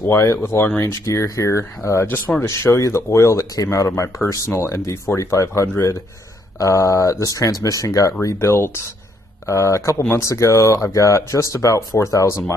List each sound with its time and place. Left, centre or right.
0.1 s speech: left
2.0 s speech: left
2.4 s speech: left